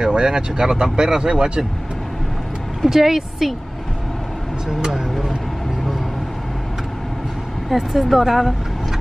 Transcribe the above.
Vayan a checarlo, están perras, guachen. JC. Esa es la de oro. Esta es dorada.